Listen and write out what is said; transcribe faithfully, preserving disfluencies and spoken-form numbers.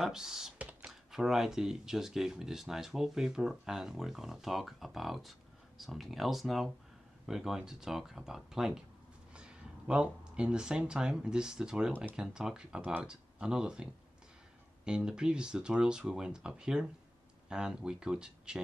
Apps. Variety just gave me this nice wallpaper, and we're gonna talk about something else now. We're going to talk about Plank. Well, in the same time, in this tutorial, I can talk about another thing. In the previous tutorials, we went up here and we could change.